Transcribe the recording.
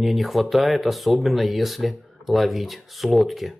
Мне не хватает, особенно если ловить с лодки.